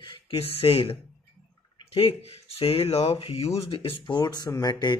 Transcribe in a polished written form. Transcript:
कि सेल, ठीक, sale of used sports material.